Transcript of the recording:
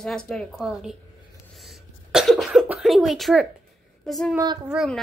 That's better quality. Anyway, trip. This is my room now.